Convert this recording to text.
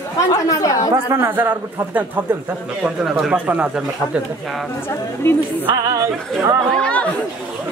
55,000 अर्को थप्दै हुन्छ, 55,000मा थप्दै हुन्छ।